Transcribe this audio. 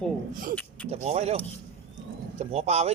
จับหัวไว้เร็ว จับหัวปลาไว้